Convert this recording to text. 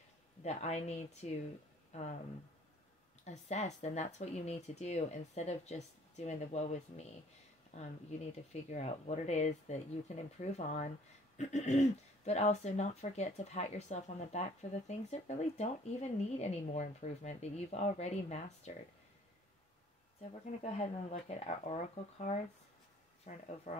that I need to assess, then that's what you need to do instead of just doing the woe is me. You need to figure out what it is that you can improve on, but also not forget to pat yourself on the back for the things that really don't even need any more improvement that you've already mastered. So we're going to go ahead and look at our oracle cards for an overall.